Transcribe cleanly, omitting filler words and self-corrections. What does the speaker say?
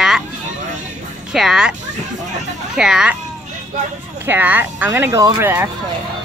Cat, cat, cat, cat. I'm going to go over there.